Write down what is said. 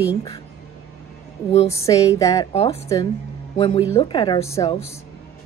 Will say that often when we look at ourselves,